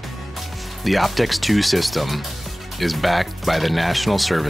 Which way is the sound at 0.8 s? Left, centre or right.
Centre.